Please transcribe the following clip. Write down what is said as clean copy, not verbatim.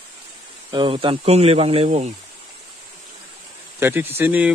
Hutan Gong Lewang Lewung. Jadi di sini